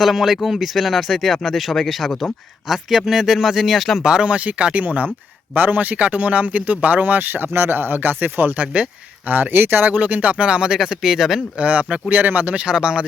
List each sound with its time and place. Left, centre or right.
0.0 s speech: centre
4.0 s a man's voice: centre; by 8.5 s right
8.5 s speech: right
9.2 s speech: right; by 11.4 s centre
11.5 s speech: right
12.6 s speech: centre